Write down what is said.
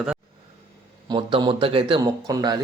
కదా, ముద్ద ముద్దకైతే మొక్క ఉండాలి.